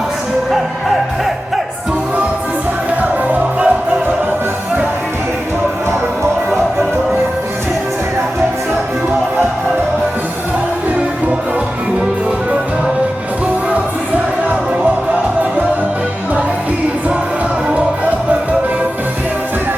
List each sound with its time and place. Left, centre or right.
3.0 s music: right